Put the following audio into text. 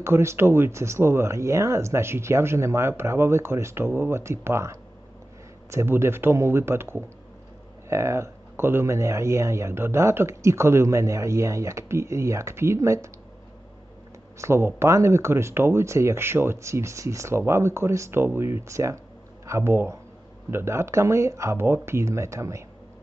Використовується слово rien, значить, я вже не маю права використовувати pas. Це буде в тому випадку, коли в мене rien як додаток і коли в мене rien як підмет. Слово pas не використовується, якщо ці всі слова використовуються або додатками, або підметами.